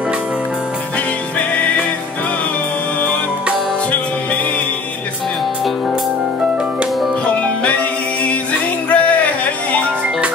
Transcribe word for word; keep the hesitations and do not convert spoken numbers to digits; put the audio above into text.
He's been good to me. Listen here. Amazing grace.